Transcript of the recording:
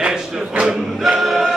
Echte Fründe.